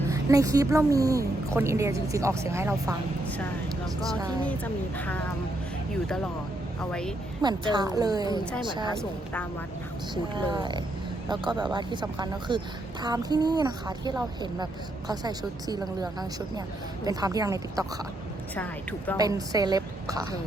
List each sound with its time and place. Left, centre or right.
0.1 s a woman's voice: centre
4.4 s a woman's voice: centre
7.4 s a woman's voice: centre
9.0 s a woman's voice: centre
10.3 s a woman's voice: centre
17.1 s a woman's voice: centre
18.5 s a woman's voice: centre
19.1 s a woman's voice: centre